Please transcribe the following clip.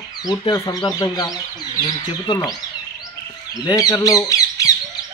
పూర్తయిన సందర్భంగా మేము చెబుతున్నాం, విలేకరులు.